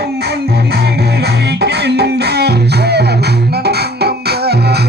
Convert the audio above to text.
முன்பும் நாங்கள் வைக்கின்றோம்.